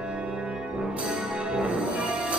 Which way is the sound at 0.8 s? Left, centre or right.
Right.